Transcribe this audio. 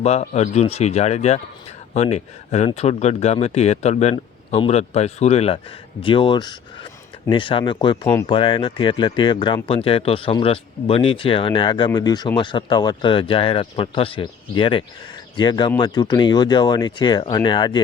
અર્જુનસિંહ જાડેજા અને રણછોડગઢ ગામેથી હેતલબેન અમરતભાઈ સુરેલા જેઓની સામે કોઈ ફોર્મ ભરાયા નથી, એટલે તે ગ્રામ પંચાયતો સમરસ બની છે અને આગામી દિવસોમાં સત્તાવાર જાહેરાત પણ થશે. જ્યારે જે ગામમાં ચૂંટણી યોજાવાની છે અને આજે.